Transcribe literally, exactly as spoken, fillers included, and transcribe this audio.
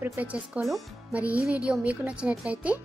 Prepare చేసుకోవాలో. మరి ఈ వీడియో మీకు నచ్చినట్లయితే.